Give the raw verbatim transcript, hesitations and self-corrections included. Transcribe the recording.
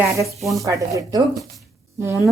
അര സ്പൂൺ കടുകിട്ടു. മൂന്ന്.